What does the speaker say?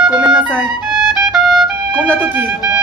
ごめんなさい。こんな時。